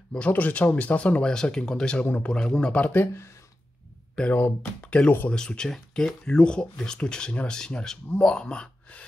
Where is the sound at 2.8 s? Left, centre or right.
Left.